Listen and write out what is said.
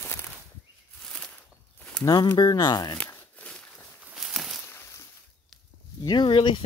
Number 9. You really